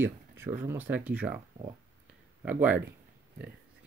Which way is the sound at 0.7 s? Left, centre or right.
Centre.